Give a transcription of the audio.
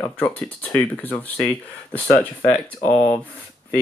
I've dropped it to 2 because obviously the search effect of